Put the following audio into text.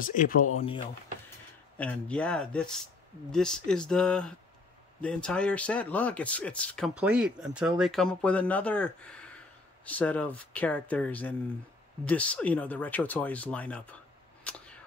April O'Neil. And yeah, this is the entire set. Look, it's complete until they come up with another set of characters in this, you know, the Retro Toys lineup.